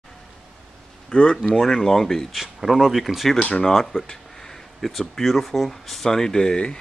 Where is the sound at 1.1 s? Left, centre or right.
Left.